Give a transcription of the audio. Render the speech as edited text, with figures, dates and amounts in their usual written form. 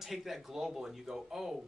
Take that global and you go, oh,